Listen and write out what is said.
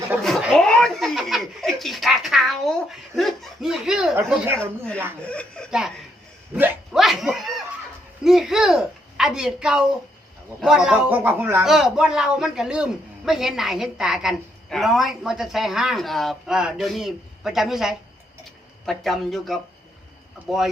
โอ้ย ไอ้ขี้ข้าขาว นี่คือ เอาคนแพ้กับมือหลัง จ้ะ ว้าย นี่คืออดีตเก่า บ่อนเรา ความหลัง เออ บ่อนเรามันก็ลืม ไม่เห็นหน้าเห็นตากัน ครับ น้อยมอเตอร์ไซค์ห้าง ครับ เออ เดี๋ยวนี้ประจำอยู่ไส ประจำอยู่กับบอย